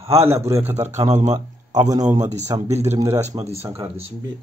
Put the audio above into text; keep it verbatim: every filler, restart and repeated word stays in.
Hala buraya kadar kanalıma abone olmadıysan, bildirimleri açmadıysan kardeşim bir